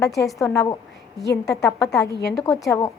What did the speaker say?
చేస్తున్నావు? ఇంత తప్ప తాగి ఎందుకు వచ్చావు?